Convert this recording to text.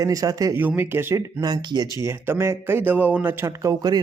તેની સાથે humic acid નાખીએ છીએ. તમે કઈ દવાઓના છંટકાવ કરી